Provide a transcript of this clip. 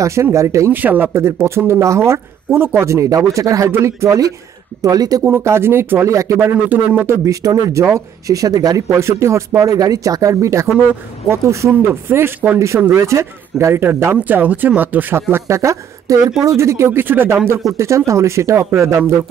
আসেন, গাড়িটা ইনশাল্লাহ আপনাদের পছন্দ না হওয়ার কোনো কজ নেই। ডাবল চাকার হাইড্রোলিক ট্রলি, ট্রলিতে কোনো কাজ নেই, ট্রলি একেবারে নতুনের মতো, 20 টনের জগ, সেই সাথে গাড়ি 65 হর্স পাওয়ারের গাড়ি, চাকার বিট এখনও কত সুন্দর ফ্রেশ কন্ডিশন রয়েছে। গাড়িটার দাম চাওয়া হচ্ছে মাত্র 7 লাখ টাকা। তো এরপরেও যদি কেউ কিছুটা দাম দর করতে চান তাহলে সেটাও আপনারা দাম দর।